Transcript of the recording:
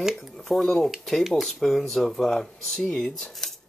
Four little tablespoons of seeds.